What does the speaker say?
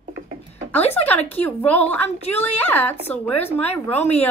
At least I got a cute role. I'm Juliet, so where's my Romeo?